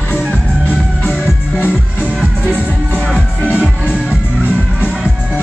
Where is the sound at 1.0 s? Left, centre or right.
Left.